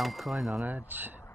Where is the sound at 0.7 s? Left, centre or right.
Right.